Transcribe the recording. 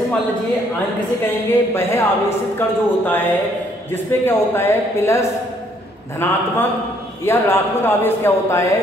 मान लीजिए आयन किसे कहेंगे, वह आवेशित कण जो होता है जिसपे क्या होता है, प्लस धनात्मक या ऋणात्मक आवेश क्या होता है।